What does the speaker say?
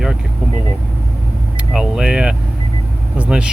Ніяких помилок. Але знайшов.